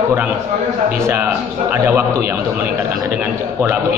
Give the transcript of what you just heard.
Kurang bisa ada waktu ya untuk meningkatkan dengan pola begini.